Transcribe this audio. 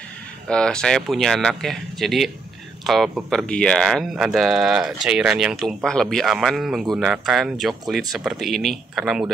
Saya punya anak ya, jadi kalau bepergian ada cairan yang tumpah lebih aman menggunakan jok kulit seperti ini karena mudah.